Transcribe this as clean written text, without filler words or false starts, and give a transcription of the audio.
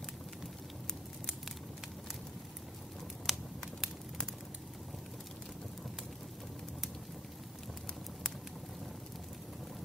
(no speech)